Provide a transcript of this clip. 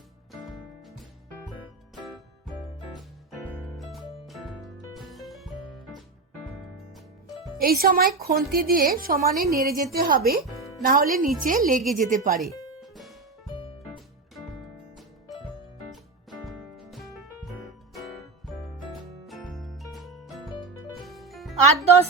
এই সময় খুন্তি দিয়ে সমানে নেড়ে যেতে হবে, না হলে নিচে লেগে যেতে পারে। 8-10